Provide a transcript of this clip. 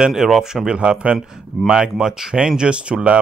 Then eruption will happen. Magma changes to lava.